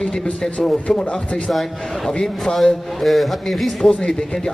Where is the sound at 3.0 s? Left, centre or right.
Centre.